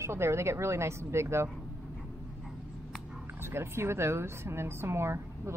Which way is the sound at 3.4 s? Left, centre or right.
Right.